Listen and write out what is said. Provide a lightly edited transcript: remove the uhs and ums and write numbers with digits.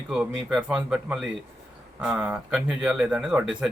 మీకు మీ పెర్ఫార్మెన్స్ బట్టి మళ్ళీ కంటిన్యూ చేయాలి లేదా అనేది వాళ్ళు డిసైడ్.